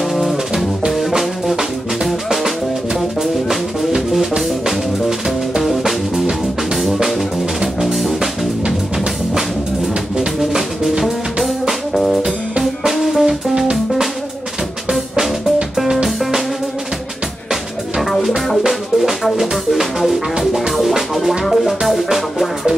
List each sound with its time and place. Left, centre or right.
0.1 s music: centre
5.6 s music: centre
7.1 s drum kit: centre
8.6 s music: right
10.1 s music: centre
11.9 s music: centre
15.7 s music: centre
18.7 s music: centre